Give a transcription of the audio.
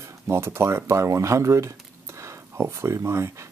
Multiply it by 100. Hopefully my